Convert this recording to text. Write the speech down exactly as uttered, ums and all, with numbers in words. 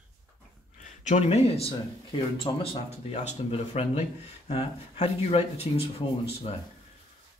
Joining me is uh, Kieran Thomas after the Aston Villa friendly. Uh, how did you rate the team's performance today?